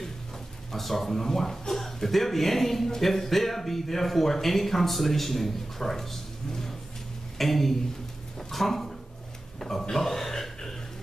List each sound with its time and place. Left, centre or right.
0.7 s a man's voice: centre
7.3 s speech: centre
9.6 s a sound: centre